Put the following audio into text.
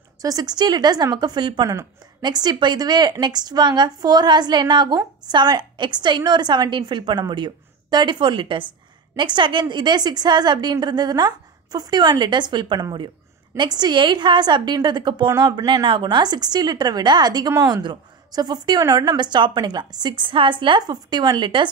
So 60 litres நமக்கு fill பண்ணணும். Next இப்போ இதுவே நெக்ஸ்ட் வாங்க, 4 ஹவர்ஸில் என்ன ஆகும்? 7 எக்ஸ்ட்ரா இன்னொரு 17 ஃபில் பண்ண முடியும், 34 litres. Next again இதே 6 ஹவர்ஸ் அப்படின்னு இருந்ததுன்னா 51 லிட்டர்ஸ் ஃபில் பண்ண முடியும். நெக்ஸ்ட் 8 ஹவர்ஸ் அப்படின்றதுக்கு போனோம் அப்படின்னா என்ன ஆகும்னா 60 லிட்டரை விட அதிகமாக வந்துடும். ஸோ 51ஓட நம்ம ஸ்டாப் பண்ணிக்கலாம். 6 ஹவர்ஸில் 51 லிட்டர்ஸ்.